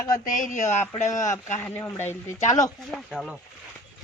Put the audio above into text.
તે રહ્યો, આપણે કહાની સંભળાવી. ચાલો. ચાલો.